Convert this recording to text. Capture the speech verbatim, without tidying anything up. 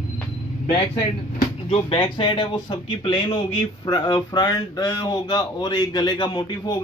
Back side जो back side है वो सबकी प्लेन होगी, फ्रंट होगा और एक गले का मोटिफ होगा।